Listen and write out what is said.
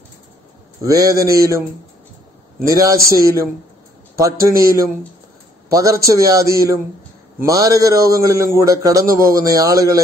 വേദനയിലും നിരാശയിലും പട്ടിണിയിലും പകർച്ചവ്യാധിയിലും മാരക രോഗങ്ങളിലും കൂടെ കടന്നുപോകുന്ന ആളുകളെ.